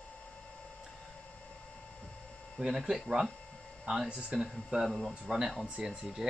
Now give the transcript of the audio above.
We're going to click run, and it's just going to confirm we want to run it on CNCjs.